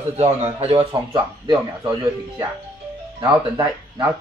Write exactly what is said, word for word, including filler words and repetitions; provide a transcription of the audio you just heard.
之后呢，它就会冲撞，六秒之后就会停下，然后等待，然后。